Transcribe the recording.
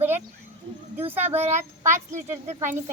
दिवसाभरात 5 litre तर पाणी.